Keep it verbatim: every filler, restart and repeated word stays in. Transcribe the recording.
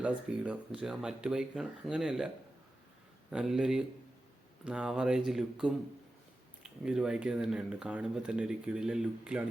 Speed എന്ന് വെച്ചാൽ മറ്റ് ബൈക്കുകൾ അങ്ങനെയല്ല, നല്ലൊരു ആവറേജ് ലുക്കും ഈ ഒരു ബൈക്കിന് തന്നെയുണ്ട്. കാണുമ്പോൾ തന്നെ ഒരു കിടിലൻ ലുക്കിലാണ്.